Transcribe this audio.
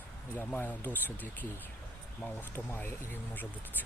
Я маю досвід, який мало хто має, і він може бути.